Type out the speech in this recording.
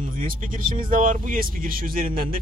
USB girişimiz de var. Bu USB girişi üzerinden de